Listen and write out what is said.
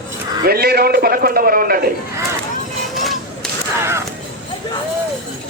వెళ్ళే round 11వ round అండి.